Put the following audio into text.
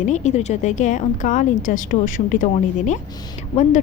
ಇದ್ರ ಜೊತೆಗೆ ಒಂದು 1/4 ಇಂಚಷ್ಟು ಶುಂಠಿ ತೊಗೊಂಡಿದ್ದೀನಿ. ಒಂದು.